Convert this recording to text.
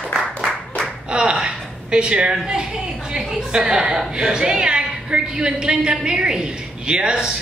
Hey Sharon. Hey Jason. Hey, I heard you and Glenn got married. Yes.